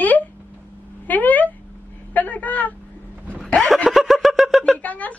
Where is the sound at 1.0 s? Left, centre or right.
Left.